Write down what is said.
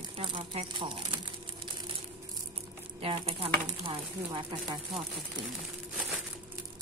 จะมาแพ็คของ จะไปทำโรงทานที่วัดประชาชอบสิงห์